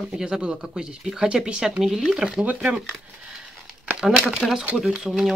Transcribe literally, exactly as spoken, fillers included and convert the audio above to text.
Я забыла, какой здесь. Хотя пятьдесят миллилитров, ну вот прям она как-то расходуется у меня.